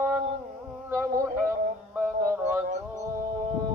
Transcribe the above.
أن محمدا رسول.